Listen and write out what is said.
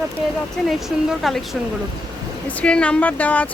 পেয়ে যাচ্ছেন এই সুন্দর কালেকশনগুলো। স্ক্রিন নাম্বার দেওয়া আছে।